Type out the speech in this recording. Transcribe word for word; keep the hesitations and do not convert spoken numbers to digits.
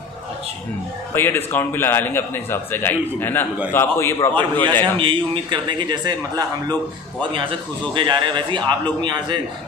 अच्छा। भैया डिस्काउंट भी लगा लेंगे अपने हिसाब से गाइस, है ना, तो आपको ये प्रॉफिट भी हो जाएगा। हम यही उम्मीद करते हैं कि जैसे मतलब हम लोग बहुत यहाँ से खुश होके जा रहे हैं, वैसे ही आप लोग भी यहाँ से।